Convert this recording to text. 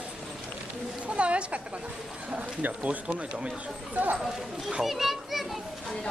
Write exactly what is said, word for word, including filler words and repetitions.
こんな怪しかったかな。いや、帽子取んないとダメでしょ。そうなの。顔。